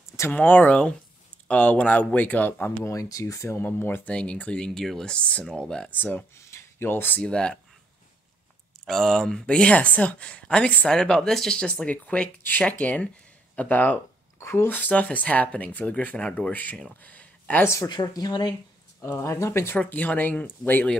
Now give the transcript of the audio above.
Tomorrow, when I wake up, I'm going to film a more thing, including gear lists and all that. So you'll see that. But yeah, so I'm excited about this. Just like a quick check-in about cool stuff is happening for the Griffin Outdoors channel. As for turkey hunting, I've not been turkey hunting lately.